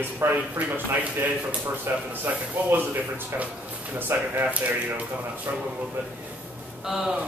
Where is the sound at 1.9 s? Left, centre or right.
Right.